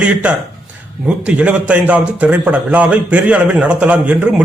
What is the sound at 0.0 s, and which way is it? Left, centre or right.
A man's voice, centre.